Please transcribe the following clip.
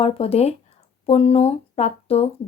পদে পণ্য প্রাপ্ত।